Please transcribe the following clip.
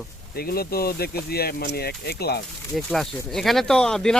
এগুলো তো দেখতেছি মানে এক লাখ। এ ক্লাসের। এখানে তো।